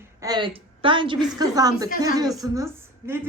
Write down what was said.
Evet, bence biz kazandık. Ne diyorsunuz? Ne